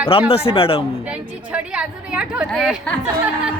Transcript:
Ramdasi madam. त्यांची छडी अजूनही आठवते.